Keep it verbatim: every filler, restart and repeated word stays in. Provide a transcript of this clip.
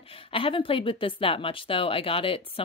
I haven't played with this that much though. I got it some.